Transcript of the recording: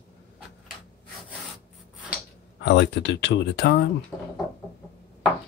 I like to do two at a time.